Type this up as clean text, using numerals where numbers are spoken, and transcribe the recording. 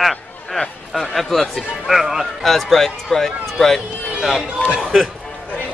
Epilepsy. It's bright, it's bright, it's bright.